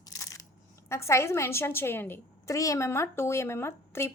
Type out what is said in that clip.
నాకు size mention చేయండి. 3 mm, 2 mm, 3.